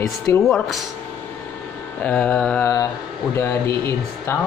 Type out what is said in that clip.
It still works. Udah diinstal.